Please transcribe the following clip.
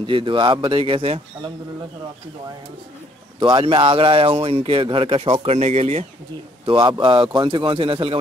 जी दुआ, आप बताइए कैसे हैं? अल्हम्दुलिल्लाह सर, आपकी दुआएं हैं बस। तो आज मैं आगरा आया हूँ इनके घर का शौक करने के लिए। जी। तो आप कौन से कौन से नस्ल का?